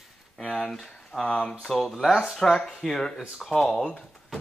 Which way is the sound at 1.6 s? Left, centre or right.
Centre.